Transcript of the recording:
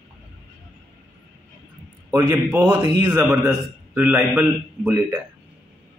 और ये बहुत ही ज़बरदस्त रिलायबल बुलेट है।